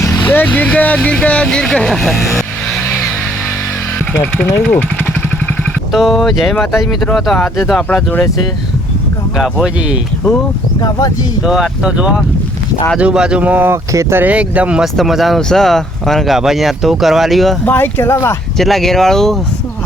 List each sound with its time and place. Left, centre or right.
0.3 s speech: left; by 2.8 s centre
4.1 s speech: left
5.9 s speech: centre
9.4 s speech: centre
11.4 s speech: centre; by 13.7 s right
13.9 s speech: right
14.2 s speech: right
14.9 s speech: centre
15.4 s speech: centre
17.7 s speech: left
18.5 s speech: centre